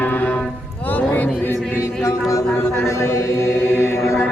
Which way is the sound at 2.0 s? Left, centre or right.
Left.